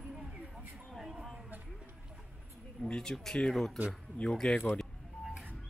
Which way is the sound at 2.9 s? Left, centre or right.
Centre.